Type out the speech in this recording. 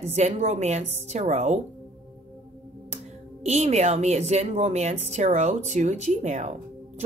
Zen Romance Tarot. Email me at zenromancetarot2@gmail.